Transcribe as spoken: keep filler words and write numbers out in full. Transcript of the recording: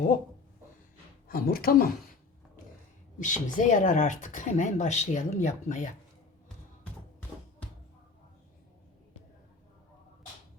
Oh, hamur tamam. İşimize yarar artık. Hemen başlayalım yapmaya.